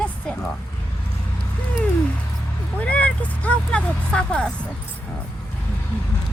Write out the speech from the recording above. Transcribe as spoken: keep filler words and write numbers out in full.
এসছেন? হ্যাঁ। হুম, বুইড়ার আর কিছু থাক না থাক, সাফা আছে। হ্যাঁ।